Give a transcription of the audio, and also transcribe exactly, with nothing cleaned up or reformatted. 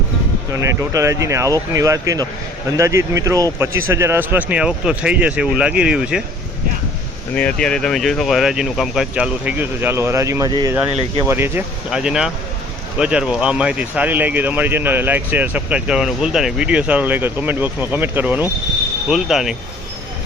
અને ટોટલ હરાજીની આવકની વાત કરીએ તો અંદાજિત મિત્રો પચીસ હજાર આસપાસની આવક તો થઈ જશે એવું લાગી રહ્યું છે. અને અત્યારે તમે જોઈ શકો, હરાજીનું કામકાજ ચાલુ થઈ ગયું છે. ચાલો, હરાજીમાં જઈએ, જાણી લઈએ કેવા રહે છે આજના બજાર ભાવ. આ માહિતી સારી લાગી તો અમારી ચેનલને like, share, subscribe કરવાનું ભૂલતા નહીં. વિડીયો સારો લાગ્યો તો કમેન્ટ બોક્સમાં કમેન્ટ કરવાનું ભૂલતા નહીં.